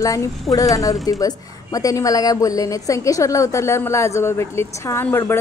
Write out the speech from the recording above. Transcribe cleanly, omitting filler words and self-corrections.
आणि पुढं जाणार होती बस. मग त्यांनी मला काय बोलले नाहीत. संकेश्वरला उतरल्यावर मला आजोबा भेटले, छान बडबडत.